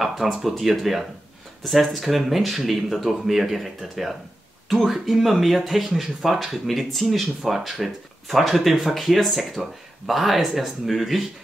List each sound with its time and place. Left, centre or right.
0.4 s speech: centre